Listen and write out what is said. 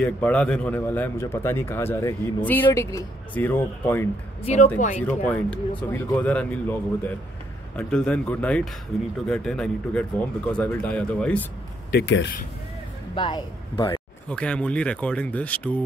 एक बड़ा दिन होने वाला है, मुझे पता नहीं कहाँ जा रहे हैं। He knows. 0 degree. 0 point. 0 point. 0 point. So we'll go there and we'll vlog over there. Until then, good night. We need to get in. I need to get warm because I will die otherwise. Take care. Bye. Bye. Okay, I'm only recording this to